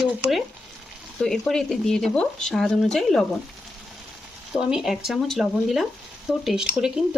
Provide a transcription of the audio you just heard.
উপরে। তো এরপরে এতে দিয়ে দেব স্বাদ অনুযায়ী লবণ। তো আমি 1 চামচ লবণ দিলাম। তো টেস্ট করে কিন্তু।